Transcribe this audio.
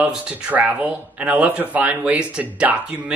Loves to travel, and I love to find ways to document.